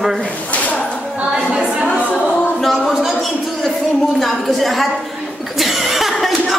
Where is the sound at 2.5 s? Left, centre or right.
Centre.